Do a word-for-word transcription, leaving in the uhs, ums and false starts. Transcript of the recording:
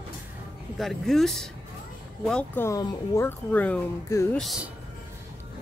We got a goose. Welcome workroom goose.